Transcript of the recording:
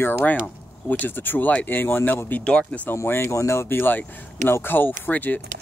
Year around, which is the true light. It ain't gonna never be darkness no more. It ain't gonna never be like no cold, frigid.